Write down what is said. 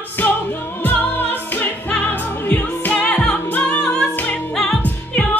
So lost without you. Said I'm lost without you.